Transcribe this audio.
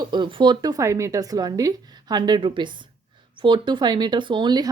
4 to 5 మీటర్స్లో అండి, 100 rupees. 4 to 5 meters only.